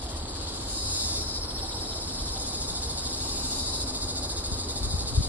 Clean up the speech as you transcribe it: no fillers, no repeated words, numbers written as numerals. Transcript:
(no speech)